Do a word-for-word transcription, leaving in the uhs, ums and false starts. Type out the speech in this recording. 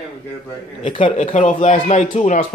It cut it cut off last night too when I was.